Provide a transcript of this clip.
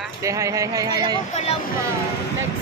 Say hi, hi, hi, hi, hi. Calamba.